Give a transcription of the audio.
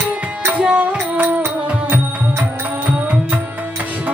যায়।